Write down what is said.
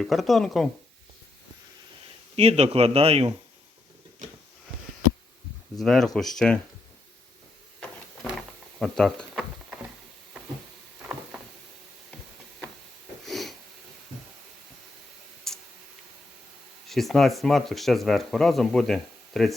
Картонку і докладаю зверху ще отак. 16 маток ще зверху. Разом буде 30.